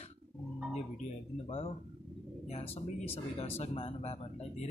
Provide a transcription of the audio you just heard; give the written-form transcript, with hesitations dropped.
यो video हेरिदिनु भयो। यहाँ सबै सबै दर्शक महानुभावहरूलाई धेरै।